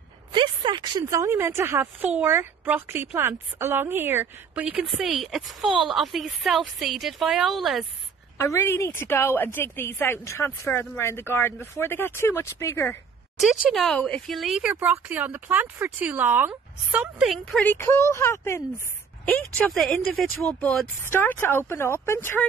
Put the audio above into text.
This section's only meant to have 4 broccoli plants along here, but you can see it's full of these self-seeded violas. I really need to go and dig these out and transfer them around the garden before they get too much bigger. Did you know if you leave your broccoli on the plant for too long, something pretty cool happens? Each of the individual buds start to open up and turn